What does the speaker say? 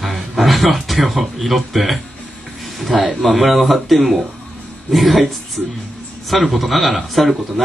はい、村の発展を祈って。はい、まあ村の発展も願いつつ、さることながら。さることな。